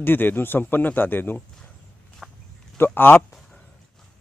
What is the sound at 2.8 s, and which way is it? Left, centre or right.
Speech, left.